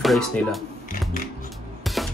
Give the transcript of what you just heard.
Fries nila.